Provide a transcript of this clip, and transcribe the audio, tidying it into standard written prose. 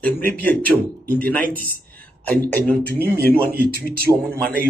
Mmerɛ bi atwam in the 90s, ɛnwontoni mmienu a ne yɛtumi tie wɔn nnwom a na yɛ.